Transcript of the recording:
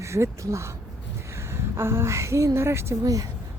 Житла. І нарешті ми.